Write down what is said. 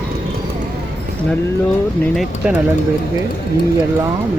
நல்லோர் நினைத்த நலம் பெறுக, இனியெல்லாம்.